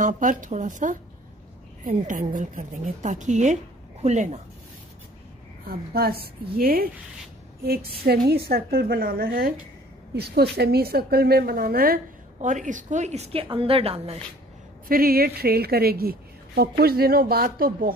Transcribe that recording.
यहाँ पर थोड़ा सा एंटेंगल कर देंगे ताकि ये खुले ना। अब बस ये एक सेमी सर्कल बनाना है, इसको सेमी सर्कल में बनाना है और इसको इसके अंदर डालना है, फिर ये ट्रेल करेगी और कुछ दिनों बाद तो बहुत।